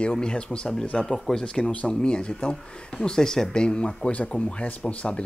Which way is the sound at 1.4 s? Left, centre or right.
Centre.